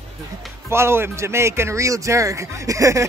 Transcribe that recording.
Follow him, Jamaican Real Jerk.